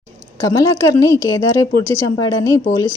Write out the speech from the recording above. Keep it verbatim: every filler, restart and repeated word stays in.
కమలాకర్ని కేదారే పూడ్చి చంపాడని పోలీసులు.